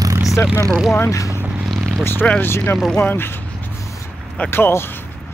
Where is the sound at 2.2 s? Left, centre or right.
Left.